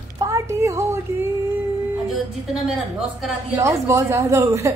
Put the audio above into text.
Party होगी। जो जितना मेरा लॉस करा दिया, लॉस बहुत ज्यादा हुआ है।